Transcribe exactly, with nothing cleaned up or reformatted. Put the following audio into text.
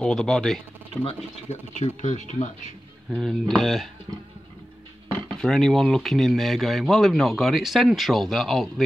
Or the body. To match, to get the two pairs to match. And uh, for anyone looking in there going, well, they've not got it central, the, the